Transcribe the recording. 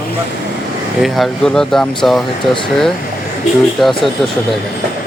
এই হাঁসগুলোর দাম চাওয়া হইতেছে দুইটা 1400 টাকা।